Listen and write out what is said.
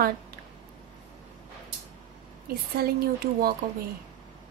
Is telling you to walk away.